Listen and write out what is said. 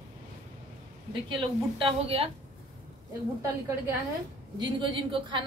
देखिए लोग, भुट्टा हो गया, एक भुट्टा निकल गया है। जिनको जिनको खाना।